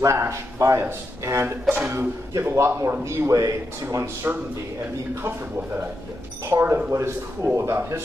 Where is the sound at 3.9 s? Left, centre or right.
Right.